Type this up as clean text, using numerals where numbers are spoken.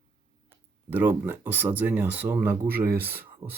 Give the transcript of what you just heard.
Drobne osadzenia są. Na górze jest